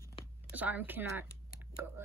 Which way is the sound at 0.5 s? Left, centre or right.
Centre.